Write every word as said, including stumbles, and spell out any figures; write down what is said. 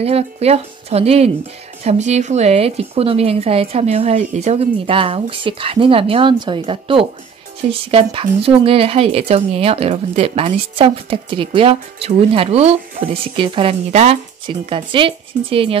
해봤고요. 저는 잠시 후에 디코노미 행사에 참여할 예정입니다. 혹시 가능하면 저희가 또 실시간 방송을 할 예정이에요. 여러분들 많은 시청 부탁드리고요. 좋은 하루 보내시길 바랍니다. 지금까지 신지은이었습니다.